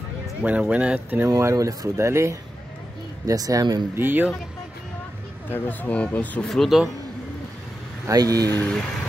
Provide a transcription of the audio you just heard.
Buenas, buenas, tenemos árboles frutales, ya sea membrillo, está con su fruto. Hay.